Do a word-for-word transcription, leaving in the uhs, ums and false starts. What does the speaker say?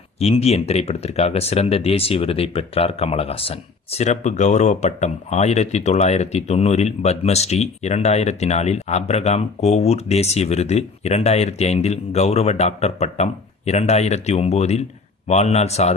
Indian திரைப்படத்திற்காக சிறந்த தேசிய விருதை பெற்றார் கமலஹாசன். சிறப்பு கௌரவ பட்டம் ஆயிரத்தி தொள்ளாயிரத்தி தொண்ணூறில் பத்மஸ்ரீ, இரண்டாயிரத்தி நாலில் ஆப்ரகாம் கோவூர் தேசிய விருது, இரண்டாயிரத்தி ஐந்தில் கௌரவ டாக்டர் பட்டம், இரண்டாயிரத்தி ஒம்போதில் வாழ்நாள் சாதனை.